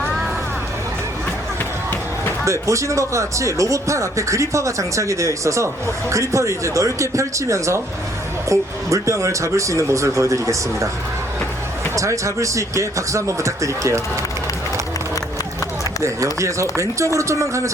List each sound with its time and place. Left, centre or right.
2.4 s speech: right
11.9 s speech: right
16.0 s speech: right